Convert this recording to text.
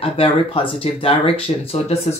A very positive direction. So this is